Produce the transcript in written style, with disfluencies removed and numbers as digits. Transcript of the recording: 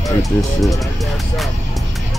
Eat this shit.